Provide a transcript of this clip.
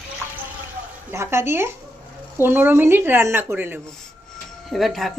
ঢাকা দিয়ে 15 মিনিট রান্না করে নেব। এবার ঢাকনা।